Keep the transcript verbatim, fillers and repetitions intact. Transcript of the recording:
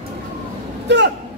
Jalan.